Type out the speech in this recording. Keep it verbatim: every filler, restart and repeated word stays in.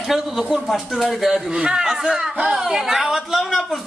खेळत होतो कोण फास्ट झाली त्या आधी म्हणून. असं गावात लावून आपण.